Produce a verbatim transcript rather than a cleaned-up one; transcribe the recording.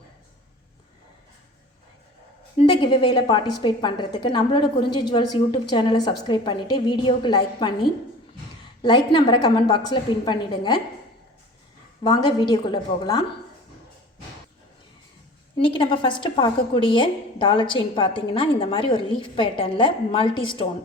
இந்த கிவ்அவேல பார்ட்டிசிபேட் பண்ணுறதுக்கு நம்மளோட குறிஞ்சி ஜுவல்ஸ் யூடியூப் சேனலை சப்ஸ்கிரைப் பண்ணிவிட்டு வீடியோவுக்கு லைக் பண்ணி லைக் நம்பரை கமெண்ட் பாக்ஸில் பின் பண்ணிவிடுங்க. வாங்க வீடியோக்குள்ளே போகலாம். இன்றைக்கி நம்ம ஃபஸ்ட்டு பார்க்கக்கூடிய டாலர் செயின் பார்த்தீங்கன்னா இந்த மாதிரி ஒரு லீஃப் பேட்டர்னில் மல்டி ஸ்டோன்.